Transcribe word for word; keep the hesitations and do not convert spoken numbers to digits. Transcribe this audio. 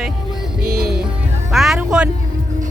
นี่มาทุกคน.